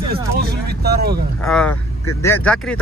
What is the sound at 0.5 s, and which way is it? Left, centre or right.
Speech, right.